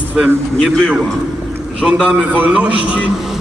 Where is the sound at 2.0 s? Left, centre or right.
Right.